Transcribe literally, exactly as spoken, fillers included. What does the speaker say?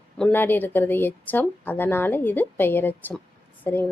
முன்னாடி இருக்கிறது எச்சம், அதனால் இது பெயரெச்சம். சரிங்களா?